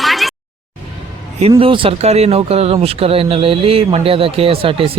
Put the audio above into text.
ಇಂದು ಸರ್ಕಾರಿ ನೌಕರರ ಮುಷ್ಕರ ಹಿನ್ನೆಲೆಯಲ್ಲಿ ಮಂಡ್ಯದ ಕೆಎಸ್ಆರ್ಟಿಸಿ.